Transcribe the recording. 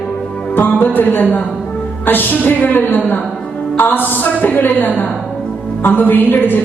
പാപത്തിൽ നിന്ന്, അശുദ്ധികളിൽ നിന്ന്, ആസക്തികളിൽ നിന്ന് അങ്ങ് വീണ്ടെടുത്തിട്ടുണ്ട്.